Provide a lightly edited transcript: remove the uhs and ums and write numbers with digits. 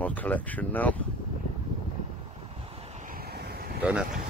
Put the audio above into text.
My collection now. Done it.